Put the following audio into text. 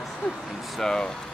And so.